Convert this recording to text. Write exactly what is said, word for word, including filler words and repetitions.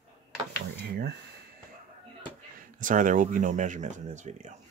Right here. Sorry, there will be no measurements in this video.